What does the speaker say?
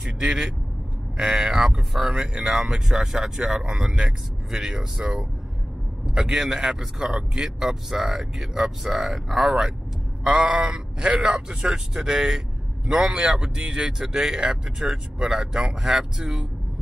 You did it, and I'll confirm it, and I'll make sure I shout you out on the next video. So again, the app is called GetUpside. GetUpside. All right. Headed out to church today. Normally I would DJ today after church, but I don't have to.